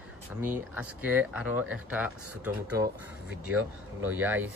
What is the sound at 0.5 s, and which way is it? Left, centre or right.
Speech, centre.